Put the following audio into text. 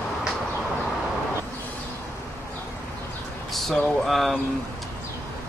So,